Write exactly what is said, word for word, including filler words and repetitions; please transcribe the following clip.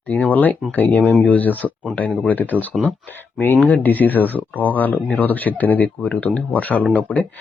దీనివల్ల ఇంకా ఏమేమి యూజెస్ ఉంటాయనేది కూడా అయితే తెలుసుకుందాం. మెయిన్గా డిసీజెస్, రోగాలు నిరోధక శక్తి అనేది ఎక్కువ పెరుగుతుంది వర్షాలు ఉన్నప్పుడే.